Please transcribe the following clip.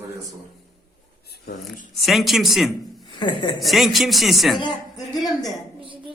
Madalyası var. Süpermiş. Sen kimsin? Sen kimsin sen? Gürgülüm de.